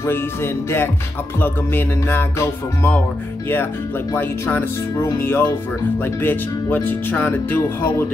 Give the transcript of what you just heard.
Raising deck, I plug them in and I go for more. Yeah, like why you trying to screw me over? Like bitch, what you trying to do? Hold